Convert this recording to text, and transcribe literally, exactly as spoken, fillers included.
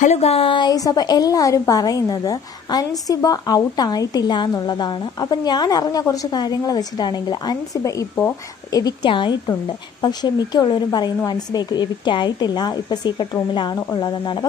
Hello guys, അപ്പോൾ എല്ലാവരും പറയുന്നത് അൻസിബ ഔട്ടായിട്ടില്ല എന്നുള്ളതാണ്. അപ്പം ഞാൻ അറിഞ്ഞ കുറച്ച് കാര്യങ്ങൾ വെച്ചിട്ടാണെങ്കിൽ അൻസിബ ഇപ്പോൾ എവിക്റ്റ് ആയിട്ടുണ്ട്. പക്ഷേ മിക്കുള്ളവരും പറയുന്നു അൻസിബ എവിക്റ്റ് ആയിട്ടില്ല, ഇപ്പോൾ സീക്രട്ട് റൂമിലാണ് ഉള്ളതെന്നാണ്.